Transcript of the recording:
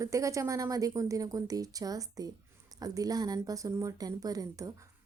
प्रत्येकाच्या मनामध्ये कोणती ना कोणती इच्छा असते, अगदी लहानांपासून मोठ्यांपर्यंत.